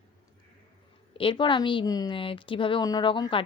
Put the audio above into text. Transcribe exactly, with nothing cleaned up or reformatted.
এরপর আমি কীভাবে অন্যরকম কাট।